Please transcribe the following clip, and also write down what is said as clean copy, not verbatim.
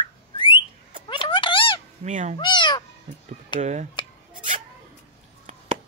Meow.